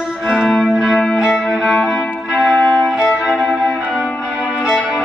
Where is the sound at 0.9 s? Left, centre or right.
Centre.